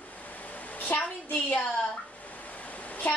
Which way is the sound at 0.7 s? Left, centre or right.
Left.